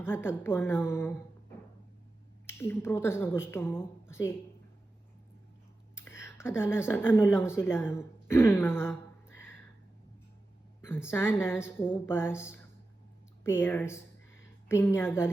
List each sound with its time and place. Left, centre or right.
0.0 s speech: centre
2.5 s speech: centre
6.1 s a sound: centre
6.6 s a woman's voice: centre
10.8 s a sound: centre
11.1 s speech: centre